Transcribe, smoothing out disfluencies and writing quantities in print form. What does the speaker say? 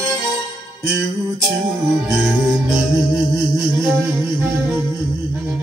忧愁月暝。